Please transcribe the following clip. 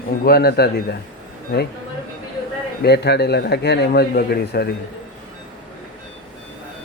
ઊંઘવા નતા દીધા નહીં, બેઠાડેલા રાખ્યા ને એમ જ બગડ્યું શરીર.